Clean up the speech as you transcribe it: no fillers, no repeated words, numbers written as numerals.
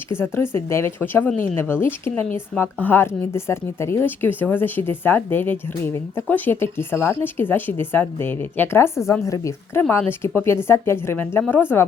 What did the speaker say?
За 39, хоча вони і невеличкі на мій смак. Гарні десертні тарілочки всього за 69 гривень. Також є такі салатнички за 69. Якраз сезон грибів. Креманочки по 55 гривень для морозива.